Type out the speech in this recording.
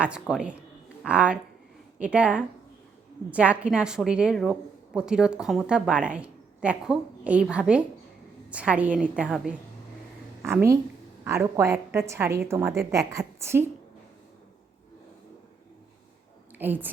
কাজ করে। আর এটা যা কিনা শরীরের রোগ প্রতিরোধ ক্ষমতা বাড়ায়। দেখো, এইভাবে ছাড়িয়ে নিতে হবে। আমি আরও কয়েকটা ছাড়িয়ে তোমাদের দেখাচ্ছি। এই।